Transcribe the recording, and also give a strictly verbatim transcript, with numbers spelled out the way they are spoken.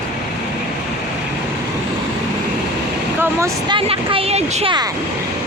Kumusta na kayo dyan?